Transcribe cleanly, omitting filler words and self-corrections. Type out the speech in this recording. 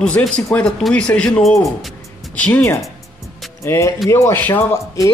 250 Twister de novo. Tinha, e eu achava